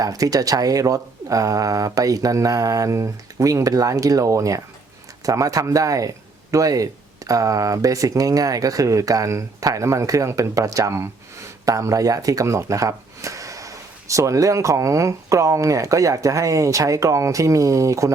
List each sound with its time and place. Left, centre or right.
0.0 s speech: right